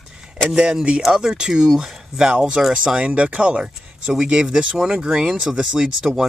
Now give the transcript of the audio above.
And then the other two valves are assigned a color. So we gave this one a green, so this leads to one.